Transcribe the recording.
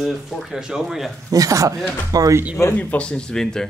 Vorig jaar zomer, ja. Ja, maar je woont hier pas sinds de winter.